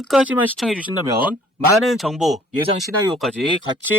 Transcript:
끝까지만 시청해 주신다면 많은 정보, 예상 시나리오까지 같이